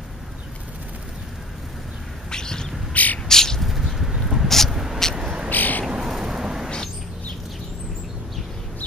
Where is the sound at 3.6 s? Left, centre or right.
Centre.